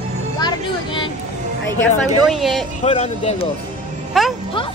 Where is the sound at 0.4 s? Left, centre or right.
Centre.